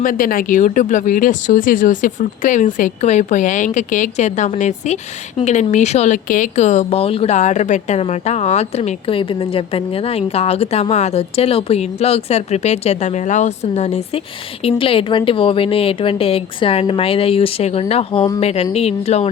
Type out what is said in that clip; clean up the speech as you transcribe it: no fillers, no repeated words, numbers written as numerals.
ఈ మధ్య నాకు యూట్యూబ్లో వీడియోస్ చూసి చూసి ఫుడ్ క్రేవింగ్స్ ఎక్కువైపోయాయి. ఇంకా కేక్ చేద్దామనేసి ఇంకా నేను మీషోలో కేక్ బౌల్ కూడా ఆర్డర్ పెట్టాను అనమాట. ఆత్రం ఎక్కువైపోయిందని చెప్పాను కదా, ఇంకా ఆగుతామా, అది వచ్చేలోపు ఇంట్లో ఒకసారి ప్రిపేర్ చేద్దాం ఎలా వస్తుందో అనేసి. ఇంట్లో ఎటువంటి ఓవెన్, ఎటువంటి eggs and maida use చేయకుండా హోమ్ మేడ్ అండి. ఇంట్లో.